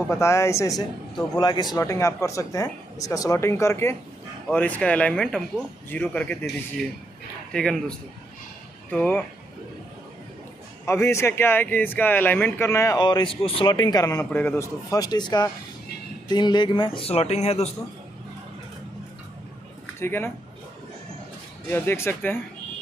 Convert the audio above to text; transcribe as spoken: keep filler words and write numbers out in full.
बताया ऐसे ऐसे, तो बोला कि स्लॉटिंग आप कर सकते हैं, इसका स्लॉटिंग करके और इसका अलाइनमेंट हमको जीरो करके दे दीजिए, ठीक है ना दोस्तों। तो अभी इसका क्या है कि इसका अलाइनमेंट करना है और इसको स्लॉटिंग कराना पड़ेगा दोस्तों। फर्स्ट इसका तीन लेग में स्लॉटिंग है दोस्तों, ठीक है ना, यह देख सकते हैं।